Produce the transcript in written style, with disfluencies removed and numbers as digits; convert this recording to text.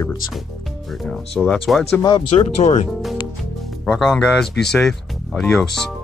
Favorite scope right now. So that's why it's in my observatory. Rock on, guys. Be safe. Adios.